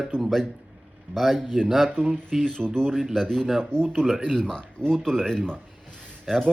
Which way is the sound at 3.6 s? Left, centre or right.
Centre.